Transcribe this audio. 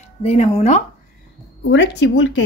لدينا هنا أرتب.